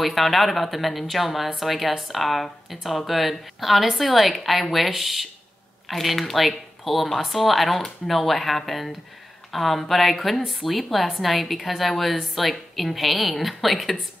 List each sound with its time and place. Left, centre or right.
0.0 s a woman's voice: centre